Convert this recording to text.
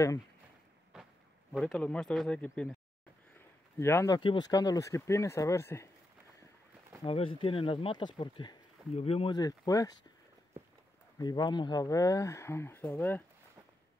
Ahorita los muestro a ver si hay quipines. Ya ando aquí buscando los quipines a ver si tienen las matas, porque llovió muy después. Y vamos a ver, vamos a ver.